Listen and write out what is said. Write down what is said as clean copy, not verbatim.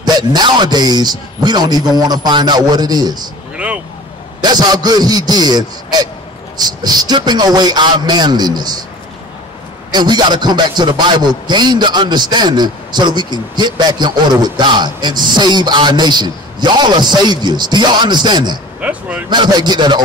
That nowadays we don't even want to find out what it is. That's how good he did at stripping away our manliness. And we got to come back to the Bible, gain the understanding so that we can get back in order with God and save our nation. Y'all are saviors. Do y'all understand that? That's right. Matter of fact, get that.